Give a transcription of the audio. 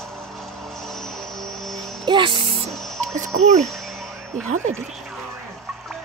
Yes! I scored! Wait, how did I do that?